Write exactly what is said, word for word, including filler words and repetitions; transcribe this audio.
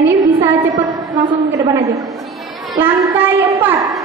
Ini bisa cepet langsung ke depan aja. Lantai empat.